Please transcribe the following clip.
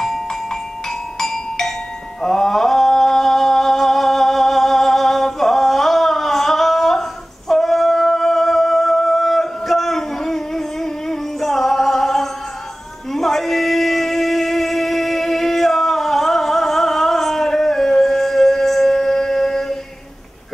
(no speech)